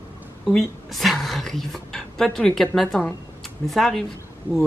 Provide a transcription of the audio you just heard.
Oui, ça arrive. Pas tous les 4 matins, mais ça arrive. Ou